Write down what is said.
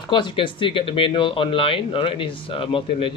Of course, you can still get the manual online. Alright, this is Multileger.